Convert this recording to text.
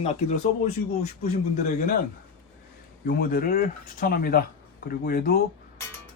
악기들을 써보시고 싶으신 분들에게는 이 모델을 추천합니다. 그리고 얘도